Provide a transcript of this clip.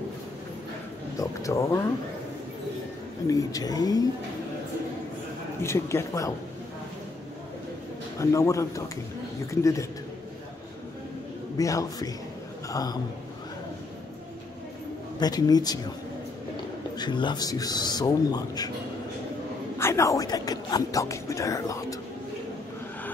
Doctor and EJ, you should get well. I know what I'm talking. You can do that. Be healthy. Betty needs you. She loves you so much. I know it. I'm talking with her a lot.